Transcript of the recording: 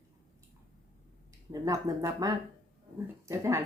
หนึบหนับหนึบหนับมาก เดี๋ยวจะหา